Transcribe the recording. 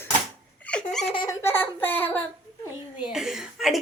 അടി.